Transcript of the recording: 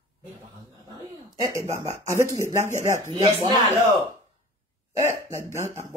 Mais il n'a pas grandi à Paris. Eh, Bamba, avec tous les blancs qui avaient à Laisse-la alors. Eh, la blanche en bois.